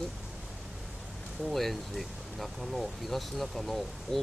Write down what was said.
高円寺、中野、東中野、大。